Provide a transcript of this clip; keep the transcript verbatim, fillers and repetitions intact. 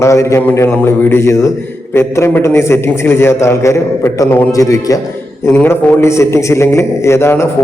ഉണ്ടാകാതിരിക്കാൻ വേണ്ടിയാണ് നമ്മൾ ഈ വീഡിയോ ചെയ്തത്. അപ്പോൾ എത്രയും പെട്ടെന്ന് ഈ സെറ്റിങ്സുകൾ ചെയ്യാത്ത ആൾക്കാർ പെട്ടെന്ന് ഓൺ ചെയ്ത് വെക്കുക. നിങ്ങളുടെ ഫോണിൽ ഈ സെറ്റിങ്സ് ഇല്ലെങ്കിൽ ഏതാണ്.